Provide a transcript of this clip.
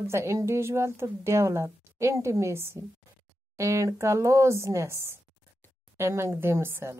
The individual to develop intimacy and closeness among themselves.